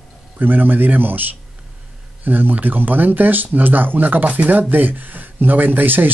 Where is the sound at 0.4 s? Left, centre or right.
Right.